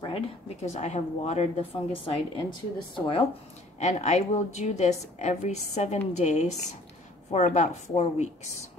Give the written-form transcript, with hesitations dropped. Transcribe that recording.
Because I have watered the fungicide into the soil, and I will do this every 7 days for about 4 weeks.